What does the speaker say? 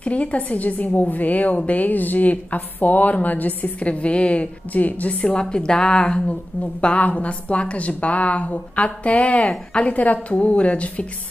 Escrita se desenvolveu desde a forma de se escrever, de se lapidar no barro, nas placas de barro, até a literatura de ficção.